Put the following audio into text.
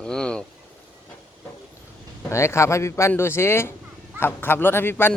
ไหนขับให้พี่ปั้นดูสิ ขับรถให้พี่ปั้น